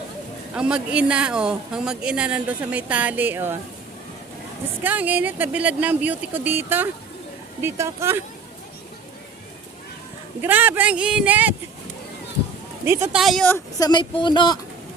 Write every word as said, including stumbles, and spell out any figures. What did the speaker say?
Ang mag-ina, oh. Ang mag-ina nando sa may tali, oh. Diyos ko, ang init. Nabilad na ang beauty ko dito. Dito ako. Grabe ang init. Dito tayo sa may puno.